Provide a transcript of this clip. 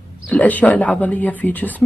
الأشياء العضلية في جسمك.